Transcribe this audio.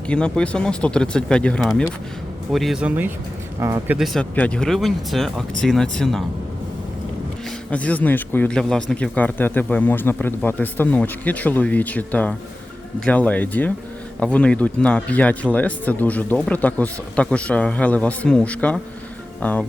Написано 135 грамів порізаний, 55 гривень — це акційна ціна. Зі знижкою для власників карти АТБ можна придбати станочки чоловічі та для леді. Вони йдуть на 5 лез, це дуже добре. Також гелева смужка.